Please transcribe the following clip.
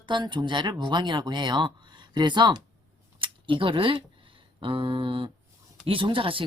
종자를 무광이라고 해요. 그래서 이거를 이 종자 같은